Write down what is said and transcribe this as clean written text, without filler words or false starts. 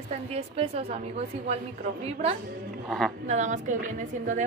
Está en 10 pesos, amigo, es igual microfibra. Ajá. Nada más que viene siendo de